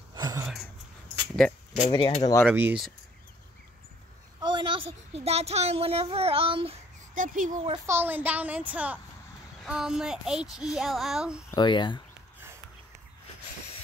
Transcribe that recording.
The video has a lot of views. Oh, and also that time whenever the people were falling down into HELL. Oh yeah.